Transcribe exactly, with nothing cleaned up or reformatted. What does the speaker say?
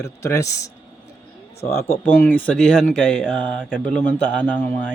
Tres. So ako pong isadihan kay uh, kay balo man ta anang mga.